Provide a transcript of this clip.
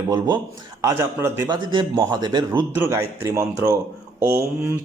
বলবো, আজ আপনারা দেবাদিদেব মহাদেবের রুদ্র গায়ত্রী মন্ত্র ওম।